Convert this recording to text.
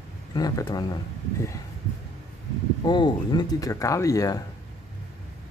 Ini apa teman-teman? Oh, ini 3 kali ya.